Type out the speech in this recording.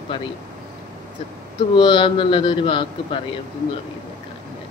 പറയും. ചത്തുപോകുക എന്നുള്ളതൊരു വാക്ക് പറയരുതെന്ന് പറയും.